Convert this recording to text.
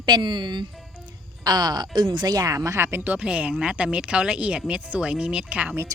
เป็น อึ่งสยามอะค่ะ เป็นตัวแผลงนะ แต่เม็ดเขาละเอียดเม็ดสวยมีเม็ดขาวเม็ด